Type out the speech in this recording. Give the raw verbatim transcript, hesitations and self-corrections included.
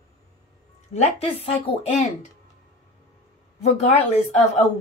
Let this cycle end. Regardless of a